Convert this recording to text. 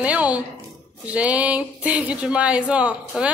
Neon. Gente, que demais, ó. Tá vendo?